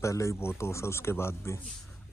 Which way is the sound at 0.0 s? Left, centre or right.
Centre.